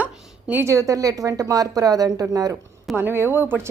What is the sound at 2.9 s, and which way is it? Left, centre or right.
Speech, right.